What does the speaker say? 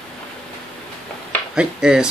はい、